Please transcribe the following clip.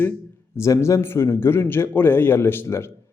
Zemzem suyunu görünce oraya yerleştiler.